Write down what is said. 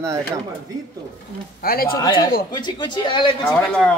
Nada de campo. Hágale chucu chucu. Cuchi, cuchi, hágale cuchi. Ahora la.